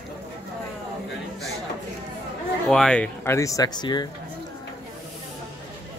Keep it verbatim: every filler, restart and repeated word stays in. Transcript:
Why? Are these sexier?